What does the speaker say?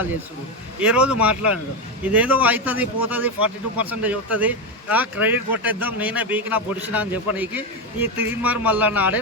చేస్తున్నారు. ఏ రోజు మాట్లాడరు. ఇదేదో అవుతుంది పోతుంది, 42% వస్తుంది, క్రెడిట్ కొట్టేద్దాం, నేనే బీకినా పొడిచినా అని చెప్పనీకి ఈ తీన్మార్ మల్లన్న ఆడే.